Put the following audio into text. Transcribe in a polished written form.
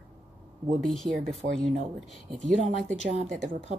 will be here before you know it. If you don't like the job that the Republicans